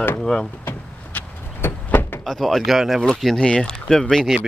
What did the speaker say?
So I thought I'd go and have a look in here. Never been here